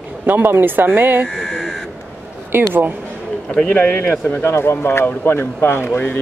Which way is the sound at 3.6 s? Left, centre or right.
Left.